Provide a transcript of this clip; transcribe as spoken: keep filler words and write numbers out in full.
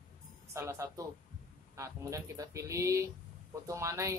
salah satu. Nah, kemudian kita pilih foto mana yang